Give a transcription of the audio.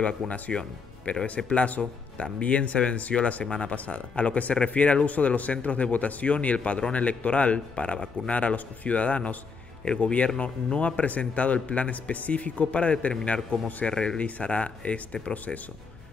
Vacunación, pero ese plazo también se venció la semana pasada. A lo que se refiere al uso de los centros de votación y el padrón electoral para vacunar a los ciudadanos, el gobierno no ha presentado el plan específico para determinar cómo se realizará este proceso.